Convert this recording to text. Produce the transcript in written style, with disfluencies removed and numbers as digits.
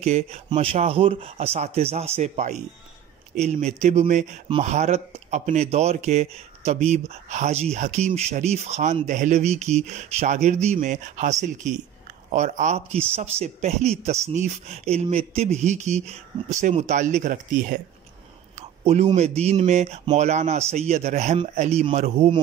के मशहूर असातिज़ा से पाई। इल्म तिब में महारत अपने दौर के तबीब हाजी हकीम शरीफ ख़ान दहलवी की शागिर्दी में हासिल की और आपकी सबसे पहली तसनीफ़ इल्म तिब ही की से मुताल्लिक़ रखती है। उलूम दीन में मौलाना सैयद रहम अली मरहूम।